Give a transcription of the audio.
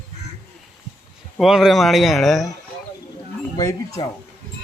Owner ఏమో అడిగాడే. భయపించావు.